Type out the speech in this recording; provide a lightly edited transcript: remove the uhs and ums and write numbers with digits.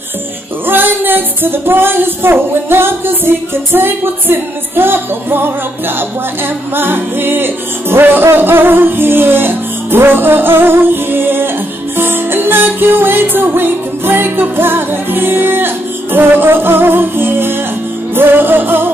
Right next to the boy who's throwing up, 'cause he can take what's in his cup no more. Oh God, why am I here? Oh, oh, oh, here. Oh, oh, oh, here. And I can't wait till we can break up out of here. Oh, oh, oh, here. Oh, oh, oh.